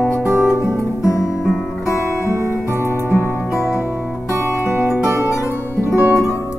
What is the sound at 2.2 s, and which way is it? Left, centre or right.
Music, right.